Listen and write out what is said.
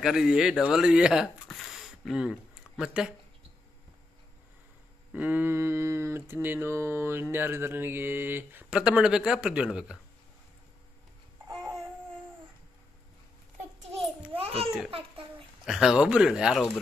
ಕರೀದಿಯೇ double ಇದೆಯಾ? ಮತ್ತೆ ಮತ್ತಿನ್ನೇನು? ಇನ್ಯಾರು ಇದ್ದಾರೆ ನಿನಗೆ? ಪ್ರಥಮಣ್ಣ ಬೇಕಾ, ಪೃಥ್ವಿ ಬೇಕಾ? ಪೃಥ್ವಿ. ಒಬ್ರು ಹೇಳು, ಯಾರೋ ಒಬ್ರು.